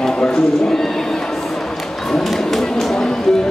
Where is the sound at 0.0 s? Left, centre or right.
Centre.